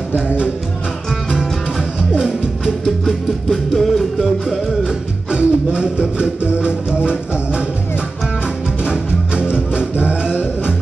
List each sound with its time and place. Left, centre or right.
2.1 s music: centre
3.1 s music: centre
4.2 s music: centre
5.3 s music: right
8.8 s music: right